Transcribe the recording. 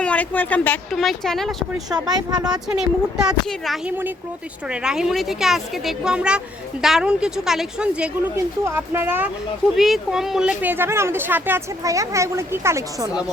আলাইকুম, welcome back to my channel. আশা করি সবাই ভালো আছেন। এই মুহূর্তে আছি রাহিমণি ক্লথ স্টোরে। রাহিমণি থেকে আজকে দেখবো আমরা দারুণ কিছু কালেকশন, যেগুলো কিন্তু আপনারা খুবই কম মূল্যে পেয়ে যাবেন। আমাদের সাথে আছে ভাইয়া। ভাইয়াগুলো কি কালেকশন?